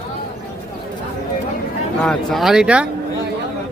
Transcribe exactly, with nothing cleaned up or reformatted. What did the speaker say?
আচ্ছা, আর এটা?